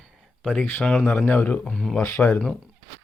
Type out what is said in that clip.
പരീക്ഷണങ്ങൾ നിറഞ്ഞ ഒരു വർഷമായിരുന്നു.